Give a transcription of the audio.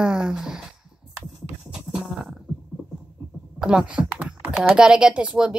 Come on. Come on. Okay, I gotta get this wood.